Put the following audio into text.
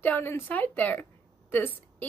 Down inside there, this